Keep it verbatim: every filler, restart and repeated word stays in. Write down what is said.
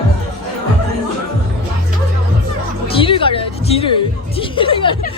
뒤를 가려야지, 뒤를. 뒤를 가려.